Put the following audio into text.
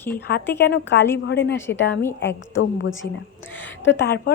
হাতে কেন কালি ভরে না সেটা আমি একদম বুঝি না। তো তারপর।